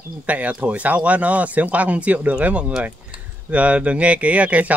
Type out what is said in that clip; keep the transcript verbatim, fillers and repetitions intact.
Tại thổi sáo quá nó sướng quá không chịu được ấy mọi người. Giờ đừng nghe cái cây sáo.